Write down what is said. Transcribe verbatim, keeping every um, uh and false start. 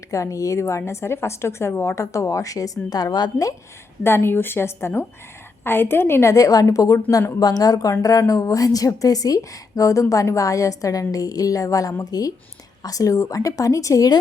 కానీ ఏది వాడినా సరే ఫస్ట్ ఒకసారి వాటర్తో వాష్ చేసిన తర్వాతనే దాన్ని యూస్ చేస్తాను. అయితే నేను అదే వాడిని పొగుడుతున్నాను, బంగారు కొండరా నువ్వు అని చెప్పేసి. గౌతమ్ పని బాగా చేస్తాడండి ఇల్లు వాళ్ళ అమ్మకి. అసలు అంటే పని చేయడం.